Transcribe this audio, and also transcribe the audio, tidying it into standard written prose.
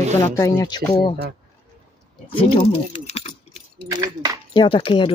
To na tajňačku. Domů. Já taky jedu.